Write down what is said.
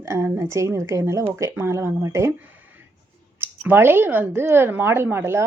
Chain இருக்கிறதுனால okay, மாலை வாங்க மாட்டேன். வளையல் வந்து மாடல் மாடலாக.